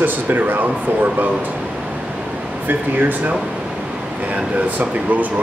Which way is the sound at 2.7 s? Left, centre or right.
Right.